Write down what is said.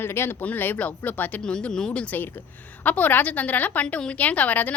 Already அந்த பொண்ணு லைவ்ல அவ்வளோ பார்த்துட்டு வந்து நூடுல்ஸ் ஆயிருக்கு. அப்போ ராஜதந்திரம்லாம் பண்ணிட்டு உங்களுக்கு ஏன்க்கா வராதுன்னு.